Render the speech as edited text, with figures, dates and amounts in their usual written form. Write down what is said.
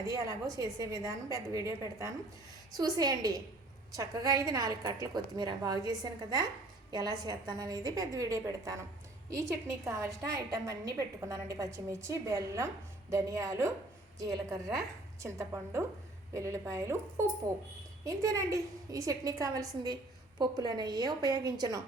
అది ఎలాగో చేసే విధానం పెద్ద వీడియో పెడతాను, చూసేయండి. చక్కగా ఇది 4 కట్టలు కొత్తిమీర బాగు చేశాను కదా, ఎలా చేస్తాను అనేది పెద్ద వీడియో పెడతాను. ఈ చట్నీకి కావాల్సిన ఐటమ్ అన్నీ పెట్టుకున్నానండి. పచ్చిమిర్చి, బెల్లం, ధనియాలు, జీలకర్ర, చింతపండు, వెల్లుల్లిపాయలు, ఉప్పు. ఇంతేనండి ఈ చట్నీకి కావాల్సింది. పప్పులు అనేవి ఉపయోగించను.